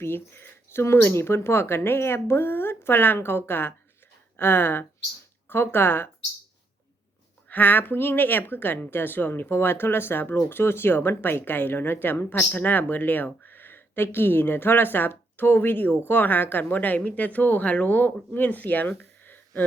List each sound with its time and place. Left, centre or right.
0.0 s speech: left
7.4 s speech: left